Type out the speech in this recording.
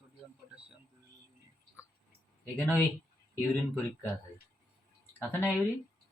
Sodium, potassium, bilirubin. এখানে ওই urine পরীক্ষা আছে, আছে না ইউরিন?